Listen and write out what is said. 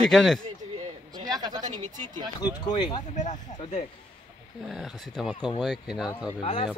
תיכנס. שנייה אחת, אני מיציתי, אנחנו תקועים. צודק. איך עשית מקום ריק, הנה אתה בבנייה.